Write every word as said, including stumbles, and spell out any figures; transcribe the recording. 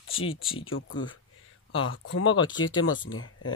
いち一玉。あ、駒が消えてますね。